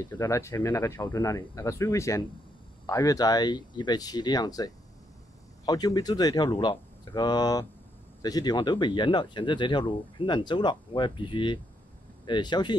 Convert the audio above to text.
就在那前面那个桥墩那里，那个水位线大约在170的样子。好久没走这条路了，这些地方都被淹了，现在这条路很难走了，我也必须小心。